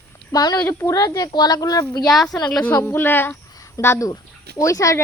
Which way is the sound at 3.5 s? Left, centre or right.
Left.